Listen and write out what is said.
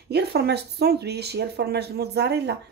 يا الفرماج الساندويش يا الفرماج الموتزاريلا.